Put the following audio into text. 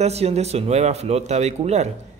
De su nueva flota vehicular.